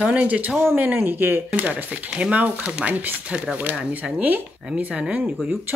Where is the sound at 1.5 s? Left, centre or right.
Right.